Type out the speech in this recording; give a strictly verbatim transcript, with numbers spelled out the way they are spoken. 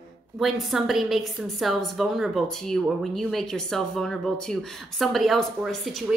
When somebody makes themselves vulnerable to you, or when you make yourself vulnerable to somebody else or a situation.